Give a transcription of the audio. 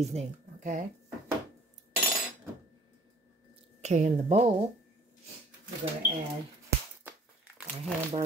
Seasoning, okay? Okay, in the bowl, we're going to add our hamburger.